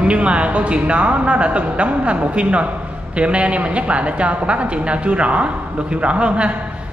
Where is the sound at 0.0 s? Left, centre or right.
Right.